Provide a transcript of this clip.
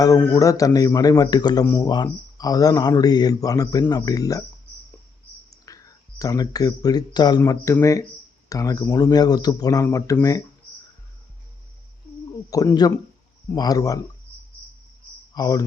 கூட தன்னை மடைமாற்றிக் கொள்ள மூவான். அதுதான் ஆணுடைய இயல்பு. ஆனால் பெண் அப்படி இல்லை. தனக்கு பிடித்தால் மட்டுமே, தனக்கு முழுமையாக ஒத்துப்போனால் மட்டுமே கொஞ்சம் மாறுவாள். அவள்.